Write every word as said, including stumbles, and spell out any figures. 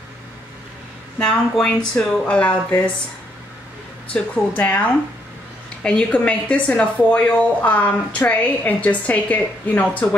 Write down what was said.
Now I'm going to allow this to cool down. And you can make this in a foil um, tray and just take it, you know, to where.